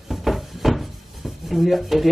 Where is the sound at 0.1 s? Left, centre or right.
Centre.